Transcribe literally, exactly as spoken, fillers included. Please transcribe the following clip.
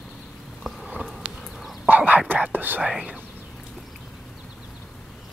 All I've got to say.